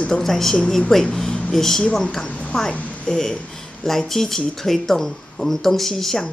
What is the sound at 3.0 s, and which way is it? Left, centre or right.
Speech, centre.